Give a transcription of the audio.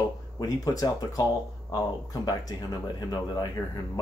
When he puts out the call, I'll come back to him and let him know that I hear him.